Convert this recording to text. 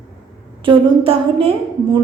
চলুন তাহলে মূল।